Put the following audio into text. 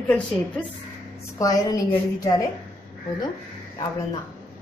Shape is ஸ்கொயரை நீங்கள் எழுதிட்டாலே போதும், அவ்வளோதான்.